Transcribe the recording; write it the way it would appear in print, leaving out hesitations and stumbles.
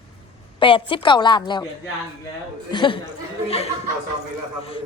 89 ล้านแล้ว เปลี่ยนยางอีกแล้ว ขอซ้อมอีกแล้วครับ